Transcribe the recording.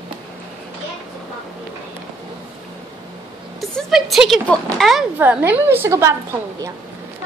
This has been taking forever. Maybe we should go buy the pony.